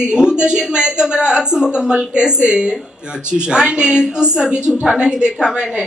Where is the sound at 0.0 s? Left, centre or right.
Centre.